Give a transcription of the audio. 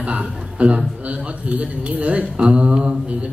บาท เหรอ เออเขาถือกันอย่างนี้เลย อ๋อ ถือกัน